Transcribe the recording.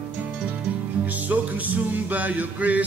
You're so consumed by your grace.